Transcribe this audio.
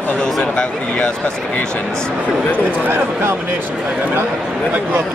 A little bit about the specifications. It's kind of a combination thing. I mean, I grew up